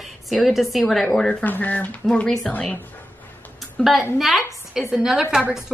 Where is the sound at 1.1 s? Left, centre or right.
Left.